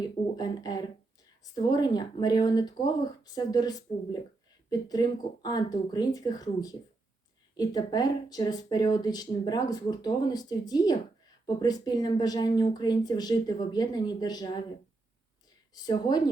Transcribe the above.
УНР, створення маріонеткових псевдореспублік, підтримку антиукраїнських рухів. І тепер, через періодичний брак згуртованості в діях, попри спільне бажання українців жити в об'єднаній державі. Сьогодні.